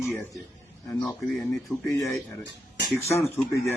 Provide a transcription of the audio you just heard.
ગયા છે. નોકરી એની છૂટી જાય, અરે શિક્ષણ છૂટી જાય.